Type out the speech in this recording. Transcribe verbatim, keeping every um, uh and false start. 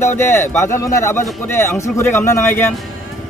De bazar lona raba jokode angsul kore gamna nangaigen.